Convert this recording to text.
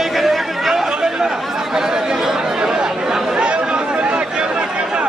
এখানে থাকবেন, কেউ আসবেন না, কেউ আসবেন না, কেউ না, কেউ না।